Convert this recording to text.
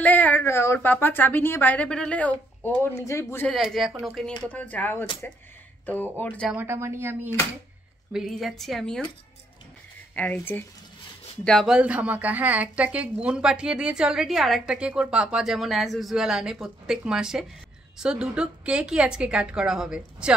আর ওর পাপা চাবি নিয়ে বাইরে বেরোলে ও নিজেই বুঝে যায় যে এখন ওকে নিয়ে কোথাও যাওয়া হচ্ছে। তো ওর জামা টামা নিয়ে আমি এই যে বেরিয়ে যাচ্ছি আমিও। আর এই যে ডাবল ধামাকা, হ্যাঁ একটা কেক বোন পাঠিয়ে দিয়েছে অলরেডি, আর একটা কেক ওর পাপা যেমন অ্যাজ ইউজুয়াল আনে প্রত্যেক মাসে। সো দুটো কেকই আজকে কাট করা হবে। চল।